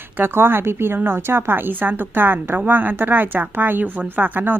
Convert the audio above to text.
ก็ขอให้พี่ๆน้องๆชาวภาคอีสานทุกท่านระวังอันตรายจากพายุฝนฟ้าคะนอง